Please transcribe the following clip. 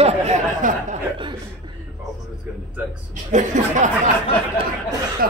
Half of it's going to tax.